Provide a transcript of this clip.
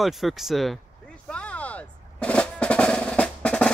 Goldfüchse. Viel Spaß!